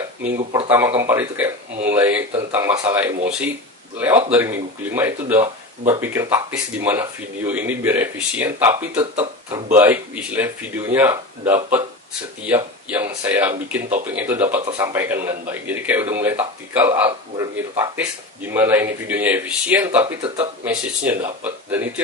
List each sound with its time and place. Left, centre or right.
0.7 s a man's voice: centre
9.1 s speech: right
9.7 s a man's voice: centre